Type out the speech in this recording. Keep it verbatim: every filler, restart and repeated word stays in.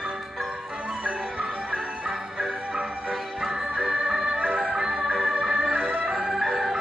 (no speech)